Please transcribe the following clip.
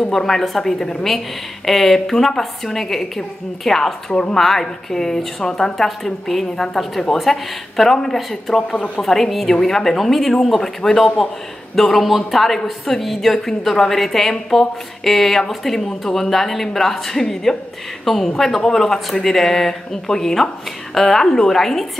Ormai lo sapete, per me è più una passione che altro ormai, perché ci sono tanti altri impegni, tante altre cose, però mi piace troppo troppo fare video, quindi vabbè, non mi dilungo perché poi dopo dovrò montare questo video e quindi dovrò avere tempo, e a volte li monto con Daniel in braccio i video. Comunque dopo ve lo faccio vedere un pochino. Allora, iniziamo.